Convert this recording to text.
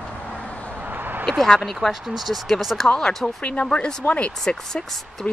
If you have any questions, just give us a call. Our toll-free number is 1-866-3.